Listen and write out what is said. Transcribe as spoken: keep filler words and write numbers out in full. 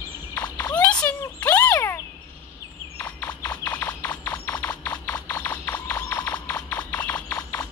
Mission clear!